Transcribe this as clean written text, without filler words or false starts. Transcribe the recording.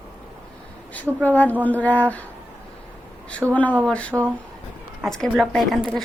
সুপ্রভাত বন্ধুরা, শুভ নববর্ষ। আজকের ব্লগটা এখান থেকে।